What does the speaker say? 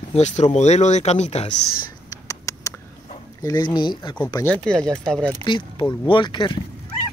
Nuestro modelo de camitas. Él es mi acompañante. Allá está Brad Pitt, Paul Walker.